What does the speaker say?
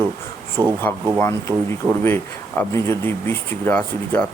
সৌভাগ্যবান তৈরি করবে। আপনি যদি বৃশ্চিক রাশির জাতক।